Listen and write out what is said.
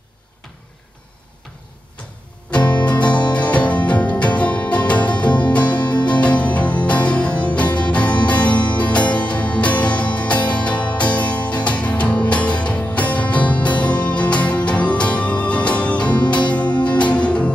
(no speech)